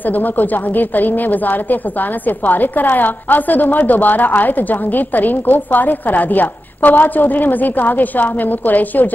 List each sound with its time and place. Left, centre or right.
0.0 s a woman's voice: left